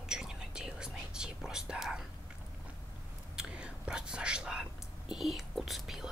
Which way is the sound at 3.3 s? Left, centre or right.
Centre.